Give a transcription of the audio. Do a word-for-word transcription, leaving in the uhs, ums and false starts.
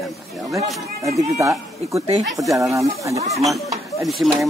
Ya, oke, nanti kita ikuti perjalanan Anjak Kesuma edisi Mei.